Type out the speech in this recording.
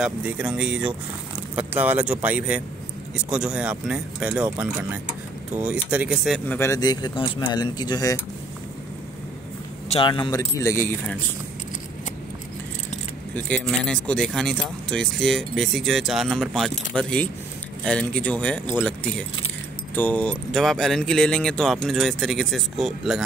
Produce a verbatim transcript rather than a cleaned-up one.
आप देख रहे होंगे ये जो पतला वाला जो पाइप है इसको जो है आपने पहले ओपन करना है। तो इस तरीके से मैं पहले देख लेता हूँ, इसमें एलन की जो है चार नंबर की लगेगी फ्रेंड्स, क्योंकि मैंने इसको देखा नहीं था तो इसलिए बेसिक जो है चार नंबर पाँच नंबर ही एलन की जो है वो लगती है। तो जब आप एलन की ले लेंगे तो आपने जो है इस तरीके से इसको लगा।